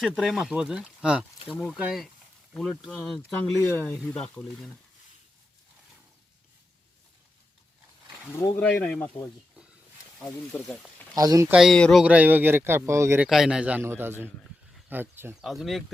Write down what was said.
क्षेत्र आहे महत्वाचं. त्यामुळं काय उलट चांगली ही दाखवली त्यानं. रोगराई नाही महत्वाची अजून तर काय. अजून काही रोगराई वगैरे, करपा वगैरे काय नाही जाणवत अजून? अच्छा. अजून एक.